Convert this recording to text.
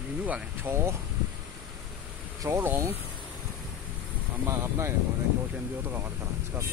犬がね、超ロン。あんま危ないね、これね、狂犬病とかもあるから近く。